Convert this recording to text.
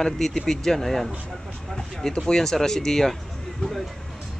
Nagtitipid dyan, ayan. Dito po yan sa Rashidia.